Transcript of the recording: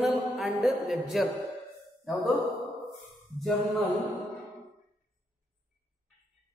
And ledger. ಯಾವುದು? Journal.